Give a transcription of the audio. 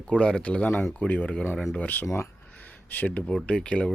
கூடாரத்தில் தான் நாங்கள் கூடி வருகிறோம். 2 வருஷமாக ஷெட்டு போட்டு கீழே.